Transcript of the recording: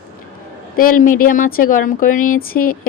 তেল মিডিয়াম আঁচে গরম করে নিয়েছি।